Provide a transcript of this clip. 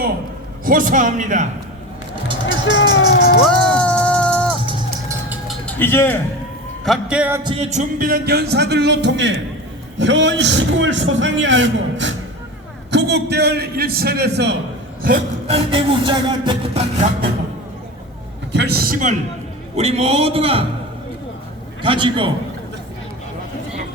호소합니다. 이제 각계각층에 준비된 연사들로 통해 현 시국을 소상히 알고 구국대열 일선에서 헌단 애국자가 되겠다는 각오와 결심을 우리 모두가 가지고.